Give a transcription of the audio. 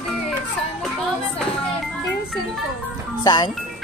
Sa ano po, sa Kensington. Saan?